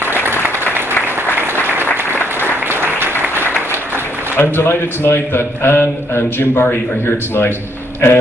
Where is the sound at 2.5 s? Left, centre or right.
Right.